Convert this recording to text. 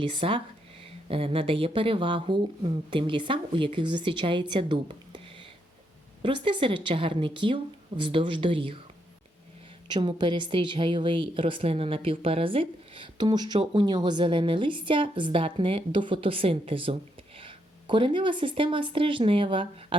Лісах надає перевагу тим лісам, у яких зустрічається дуб. Росте серед чагарників вздовж доріг. Чому перестріч гайовий рослина напівпаразит? Тому що у нього зелене листя здатне до фотосинтезу. Коренева система стрижнева,